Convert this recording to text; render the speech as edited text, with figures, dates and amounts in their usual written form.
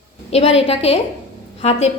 এবার এটাকে হাতে